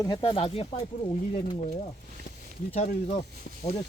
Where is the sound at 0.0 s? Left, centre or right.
Centre.